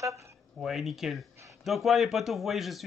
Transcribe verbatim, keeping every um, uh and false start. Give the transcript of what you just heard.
Ouais, nickel. Donc ouais, les potos, vous voyez, je suis.